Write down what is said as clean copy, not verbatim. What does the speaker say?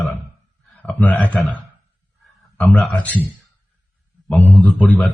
দাঁড়ান, আপনারা একা না, আমরা আছি। বঙ্গবন্ধুর পরিবার।